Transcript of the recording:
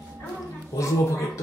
オズモポケット。